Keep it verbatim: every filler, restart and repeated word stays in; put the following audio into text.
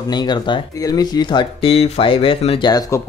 नहीं करता है। Realme C thirty five है, इसमें मैंने जायरोस्कोप।